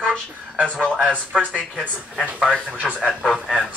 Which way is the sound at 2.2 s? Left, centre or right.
Centre.